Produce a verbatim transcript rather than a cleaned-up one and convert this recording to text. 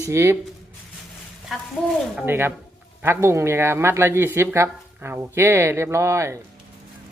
สิบ ผักบุ้ง ครับนี่ครับผักบุ้งนี่ครับมัดละยี่สิบครับอ่าโอเค เรียบร้อย